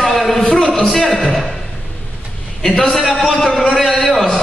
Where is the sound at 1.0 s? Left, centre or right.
Centre.